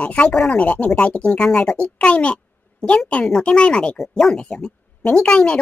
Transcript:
サイコロの目で、ね、具体的に考えると、1回目、原点の手前まで行く4ですよね。で、2回目。